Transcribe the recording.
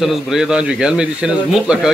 Buraya daha önce gelmediyseniz mutlaka.